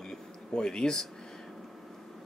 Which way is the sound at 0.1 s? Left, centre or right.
Left.